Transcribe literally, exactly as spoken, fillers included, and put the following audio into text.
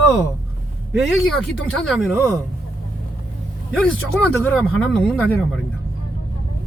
왜 여기가 기똥차냐면은 여기서 조금만 더 걸어가면 하남 농운단지란 말입니다.